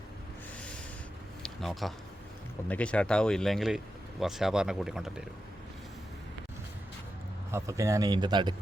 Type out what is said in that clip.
നോക്കാം, ഒന്നിക്ക് ഷർട്ടാവും, ഇല്ലെങ്കിൽ വർഷാപ്പാറിനെ കൂട്ടിക്കൊണ്ടേണ്ടി വരും. അപ്പൊക്കെ ഞാൻ ഇതിന്റെ.